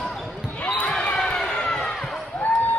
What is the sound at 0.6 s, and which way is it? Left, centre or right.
Basketball bounce, left.